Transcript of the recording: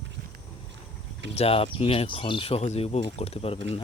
যা আপনি এখন সহজে উপভোগ করতে পারবেন না।